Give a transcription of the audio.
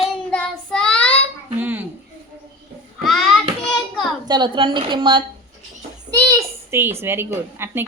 દશક. 8 એકમ. ચલો, ત્રણની કિંમત? 30. 30, very good. આઠની?